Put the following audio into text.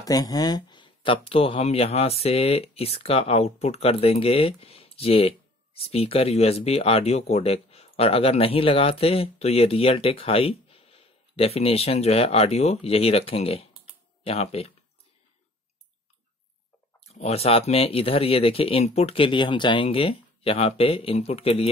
हैं तब तो हम यहाँ से इसका आउटपुट कर देंगे ये speaker USB audio codec, और अगर नहीं लगाते तो ये Realtek high definition जो है ऑडियो यही रखेंगे यहाँ पे। और साथ में इधर ये देखिए इनपुट के लिए हम जाएंगे, यहाँ पे इनपुट के लिए।